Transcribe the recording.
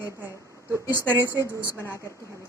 है, तो इस तरह से जूस बना करके हमें।